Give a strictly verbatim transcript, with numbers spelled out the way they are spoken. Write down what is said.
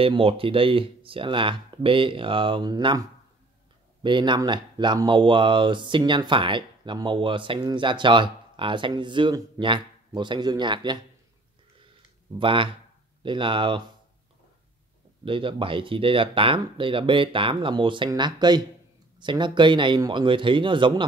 một thì đây sẽ là B năm. B năm này là màu uh, sinh nhan phải, là màu uh, xanh da trời, à, xanh dương nhạt, màu xanh dương nhạt nhé. Và đây là đây là bảy thì đây là tám, đây là B tám là màu xanh lá cây. Xanh lá cây này mọi người thấy nó giống là